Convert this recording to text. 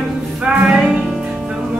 Fight.